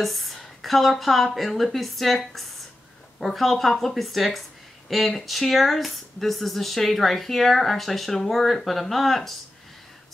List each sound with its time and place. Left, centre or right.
0.0 s speech: centre